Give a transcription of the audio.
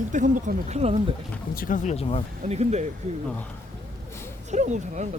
국대 감독하면 큰일 나는데. 끔찍한 소리 하지 마. 아니 근데 그 어. 촬영 너무 잘하는 것.